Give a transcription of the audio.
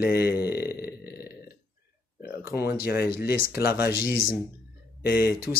Comment dirais-je, l'esclavagisme et tout.